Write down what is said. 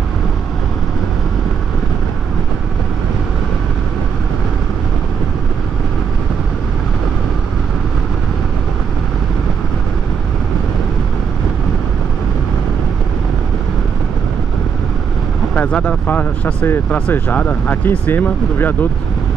Apesar da faixa ser tracejada, aqui em cima do viaduto.